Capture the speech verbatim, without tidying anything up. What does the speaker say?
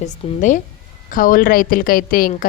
కనిపిస్తుంది. కౌలు రైతులకైతే ఇంకా.